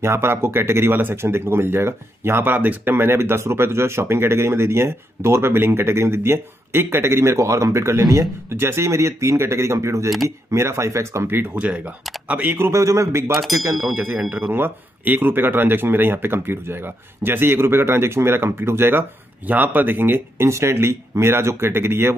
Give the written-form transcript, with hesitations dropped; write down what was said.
यहाँ पर आपको कैटेगरी वाला सेक्शन देखने को मिल जाएगा। यहाँ पर आप देख सकते हैं मैंने अभी 10 रुपए तो जो है शॉपिंग कैटेगरी में दे दिए हैं, 2 रुपए बिलिंग कैटेगरी में दे दिए, एक कैटेगरी मेरे को और कंप्लीट कर लेनी है। तो जैसे ही मेरी ये 3 कैटेगरी कंप्लीट हो जाएगी मेरा 5x complete हो जाएगा। अब 1 रुपए जो मैं बिग बास्केट के अंदर हूं, जैसे एंटर करूंगा 1 रुपए का ट्रांजैक्शन मेरा यहाँ पे कंप्लीट हो जाएगा। जैसे ही 1 रुपए का ट्रांजैक्शन मेरा कंप्लीट हो जाएगा, यहाँ पर देखेंगे इंस्टेंटली मेरा जो कैटेगरी है।